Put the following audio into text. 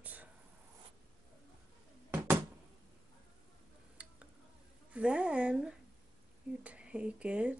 Then you take it.